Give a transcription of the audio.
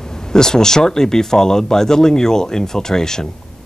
This will shortly be followed by the lingual infiltration.